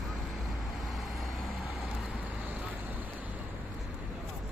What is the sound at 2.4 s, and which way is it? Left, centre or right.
Vehicle, right.